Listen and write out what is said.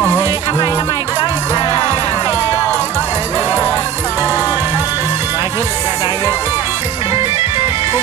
เอาใหม่เอาใหม่กล้อง ได้ขึ้นได้ขึ้น